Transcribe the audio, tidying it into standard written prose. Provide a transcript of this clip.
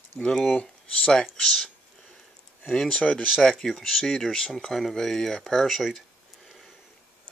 Little sacs, and inside the sac you can see there's some kind of a parasite.